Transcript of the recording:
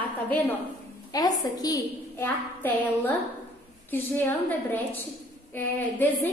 Tá vendo? Essa aqui é a tela que Jean Debret desenhou.